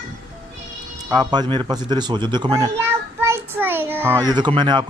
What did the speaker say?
आप आज मेरे पास इधर ही सो जाओ। देखो मैंने, हाँ ये देखो मैंने आपको।